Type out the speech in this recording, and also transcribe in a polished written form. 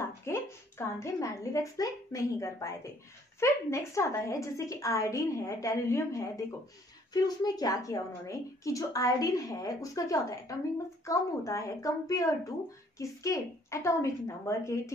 आपके कौन थे, मेंडलीव एक्सप्लेन नहीं कर पाए थे। फिर नेक्स्ट आता है जैसे कि आयोडीन है, टेरिलियम है। देखो फिर उसमें क्या किया उन्होंने कि जो आयोडीन है उसका क्या होता है, एटॉमिक मास कम होता है कंपेयर टू किसके, एटॉमिक नंबर के।